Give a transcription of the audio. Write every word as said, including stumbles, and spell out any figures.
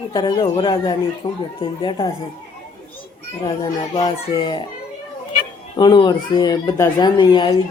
અત્યારે જો વરાજાની કમ્પ્લીટ થઈને બેઠા છે. વરાજાના બા છે, અણવર છે, બધા જાનૈયા આવી.